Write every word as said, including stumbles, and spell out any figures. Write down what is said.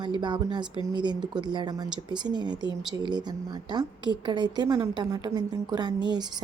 మళ్ళీ బాబు నా హస్బెండ్ మీద ఎందుకు వదలడం అని చెప్పేసి నేనైతే ఏం చేయలేదన్నమాట. ఇక్కడైతే మనం టమాటో మెంతం కూర అన్నీ వేసేసాం.